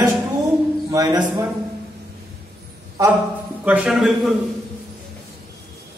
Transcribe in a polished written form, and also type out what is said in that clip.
-2 -1। अब क्वेश्चन बिल्कुल।